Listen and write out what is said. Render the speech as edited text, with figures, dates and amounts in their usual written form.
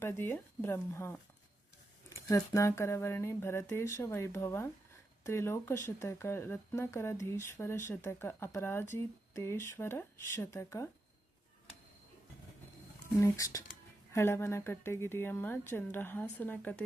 ಪದಿಯ ಬ್ರಹ್ಮ. ರತ್ನಾಕರವರ್ಣಿ, ಭರತೇಶ ವೈಭವ, ತ್ರಿಲೋಕ ಶತಕ, ರತ್ನಾಕರಧೀಶ್ವರ ಶತಕ, ಅಪರಾಜಿತೇಶ್ವರ ಶತಕ. ನೆಕ್ಸ್ಟ್ ಹಳವನಕಟ್ಟೆ ಗಿರಿಯಮ್ಮ, ಚಂದ್ರಹಾಸನ ಕತೆ.